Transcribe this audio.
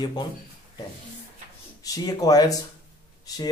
Upon 10. She acquires share.